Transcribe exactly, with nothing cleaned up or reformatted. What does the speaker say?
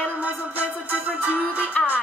Animals and plants look different to the eye.